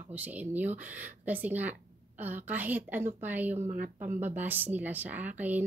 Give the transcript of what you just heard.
Ako sa inyo kasi nga kahit ano pa yung mga pambabas nila sa akin.